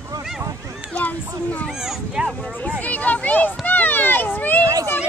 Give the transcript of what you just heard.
Yeah, we sing nice. Yeah, we're away. There you go, Reese. Nice, Reese.